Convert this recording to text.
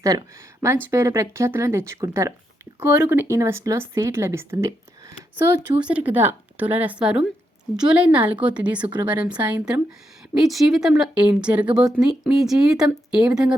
మంచి పేరు ప్రఖ్యాతులను తెచ్చుకుంటారు. కోరుకున్న యూనివర్సిటీలో సీట్ లభిస్తుంది. సో చూసారు కదా తులారాశి వారు, జూలై 4వ తేదీ శుక్రవారం సాయంత్రం మీ జీవితంలో ఏం జరగబోతుంది, మీ జీవితం ఏ విధంగా